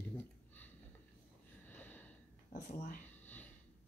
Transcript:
That's a lie.